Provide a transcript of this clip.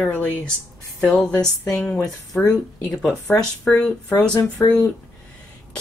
Literally fill this thing with fruit. You could put fresh fruit, frozen fruit,